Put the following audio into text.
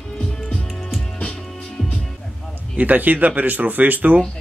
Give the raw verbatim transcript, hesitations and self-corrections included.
Η ταχύτητα περιστροφής του.